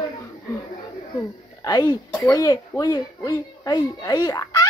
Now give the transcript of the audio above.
Ahí, oye, oye, oye, ahí, ahí.